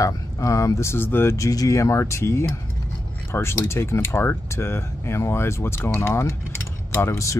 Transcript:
This is the ggmrt, partially taken apart to analyze what's going on. Thought it was